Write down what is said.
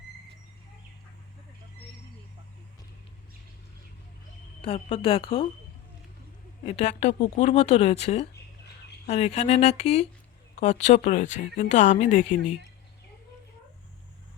তারপর দেখো, এটা একটা পুকুর মতো রয়েছে, আর এখানে নাকি কচ্ছপ রয়েছে, কিন্তু আমি দেখিনি।